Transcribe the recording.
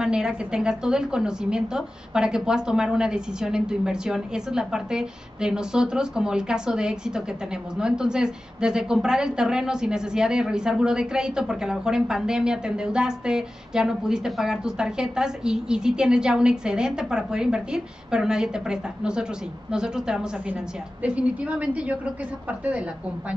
Manera que tengas todo el conocimiento para que puedas tomar una decisión en tu inversión. Esa es la parte de nosotros como el caso de éxito que tenemos, ¿no? Entonces, desde comprar el terreno sin necesidad de revisar buró de crédito, porque a lo mejor en pandemia te endeudaste, ya no pudiste pagar tus tarjetas y sí tienes ya un excedente para poder invertir, pero nadie te presta. Nosotros sí, nosotros te vamos a financiar. Definitivamente yo creo que esa parte del acompañamiento.